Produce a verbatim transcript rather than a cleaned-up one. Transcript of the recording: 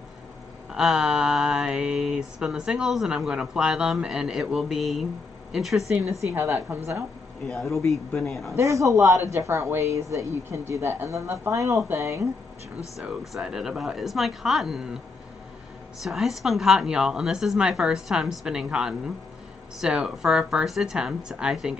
I spun the singles and I'm gonna apply them, and it will be interesting to see how that comes out. Yeah, it'll be bananas. There's a lot of different ways that you can do that. And then the final thing, which I'm so excited about, is my cotton. So I spun cotton, y'all, and this is my first time spinning cotton. So for a first attempt, I think